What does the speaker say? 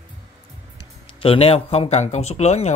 Từ neo không cần công suất lớn nha.